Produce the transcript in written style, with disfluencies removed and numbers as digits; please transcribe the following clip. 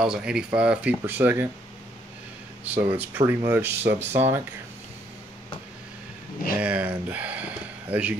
1,085 feet per second. So it's pretty much subsonic. And as you